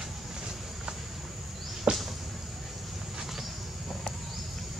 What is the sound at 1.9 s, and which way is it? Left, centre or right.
Insect, right.